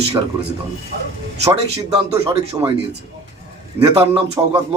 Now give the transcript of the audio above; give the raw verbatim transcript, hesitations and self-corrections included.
বহিষ্কার করেছে দল। সঠিক সিদ্ধান্ত সঠিক সময় নিয়েছে। নেতার নাম শওকত।